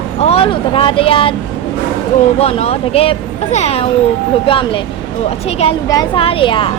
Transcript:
အော်လို့တရားတရားဟိုပေါ့နော်တကယ်ပိုက်ဆံဟိုဘယ်လိုပြောရမလဲဟိုအခြေခံလူတန်းစားတွေက။